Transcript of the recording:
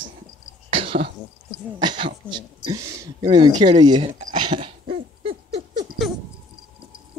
Ouch. You don't even care, do you?